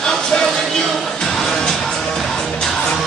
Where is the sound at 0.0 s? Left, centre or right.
Centre.